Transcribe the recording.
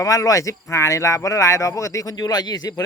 ประมาณ 115 นี่ล่ะ บ่ได้หลายดอก ปกติคนอยู่ 120 พุ้น